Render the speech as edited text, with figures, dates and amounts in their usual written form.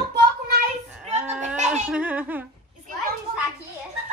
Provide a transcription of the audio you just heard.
Um pouco mais frio também. Esquentou um pouco aqui.